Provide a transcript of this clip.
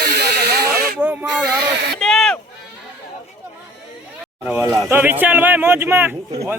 બહુ માલ હારો છે. દેવ. તો વિશાલભાઈ મોજમાં.